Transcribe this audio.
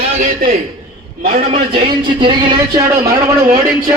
ఎలాగైతే మరణమును జయించి తిరిగి లేచాడు, మరణమును ఓడించాడు.